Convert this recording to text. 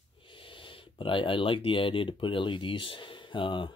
But I like the idea to put LEDs.